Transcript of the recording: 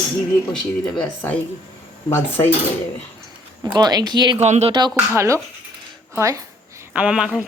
ঘি দিয়ে কষিয়ে দিলে ব্যাস সাই বাদশাহী হয়ে যাবে। ঘিয়ের গন্ধটাও খুব ভালো হয়। আমার মা এখন।